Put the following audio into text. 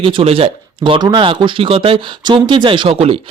চলে যায়। ঘটনার আকস্মিকতায় চমকে যায় সকলেই।